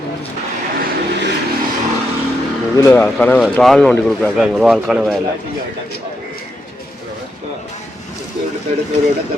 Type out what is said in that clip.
இதில் கனவை இறால் நோண்டி கொடுக்குறாங்க. இறால் கனவை எல்லாம்.